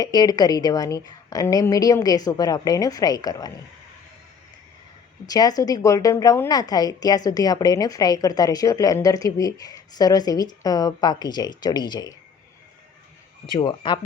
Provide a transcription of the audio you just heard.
Add કરી દેવાની અને મીડિયમ ગેસ ઉપર આપણે એને ફ્રાય કરવાની. જ્યાં સુધી ગોલ્ડન બ્રાઉન ના થાય ત્યાં સુધી આપણે એને ફ્રાય કરતા રહીશું, એટલે અંદરથી બી સરસ એવી પાકી જાય, ચડી જાય. જુઓ, આપણે.